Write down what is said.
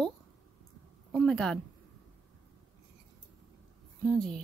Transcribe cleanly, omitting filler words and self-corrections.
Oh my god. Oh geez.